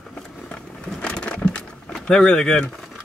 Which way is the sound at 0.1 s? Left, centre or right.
Left.